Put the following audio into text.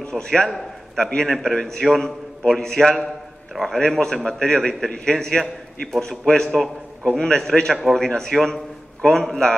Social, también en prevención policial, trabajaremos en materia de inteligencia y, por supuesto, con una estrecha coordinación con la